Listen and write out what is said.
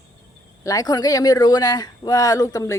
หลายคนก็ยังไม่รู้นะว่าลูกตำลึง